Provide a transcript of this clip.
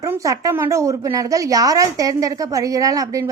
மற்றும் சட்டமன்ற உறுப்பினர்கள் யாரால் தேர்ந்தெடுக்கப்படுகிறார்கள் அப்படின்னு.